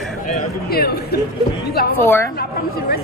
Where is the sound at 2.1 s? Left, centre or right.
Centre.